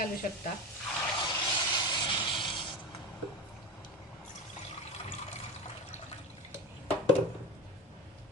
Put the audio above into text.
घालू शकता.